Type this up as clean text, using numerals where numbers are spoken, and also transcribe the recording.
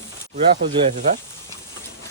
পূৰা খজুৱাই আছে চা।